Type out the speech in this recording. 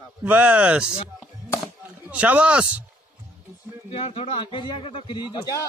बस। शाबाश। यार थोड़ा आगे दिया के तो क्रीज।